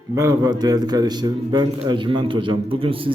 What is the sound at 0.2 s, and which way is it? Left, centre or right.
A man's voice, centre.